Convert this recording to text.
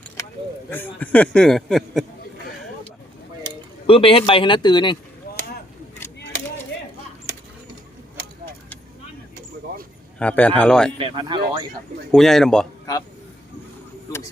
ปื้มไปเฮ็ดใบให้น้าตือนี่ 58,500 8,500 ครับ ผู้ใหญ่นำบ่ ครับ ลูก